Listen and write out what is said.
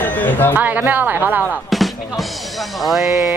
อะไรก็ไม่อร่อยเท่าเราหรอก โอ้ย